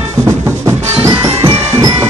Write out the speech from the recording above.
(no speech)